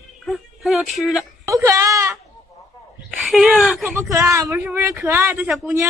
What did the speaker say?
看，还要吃的，可不可爱？哎呀，可不可爱？我是不是可爱的小姑娘？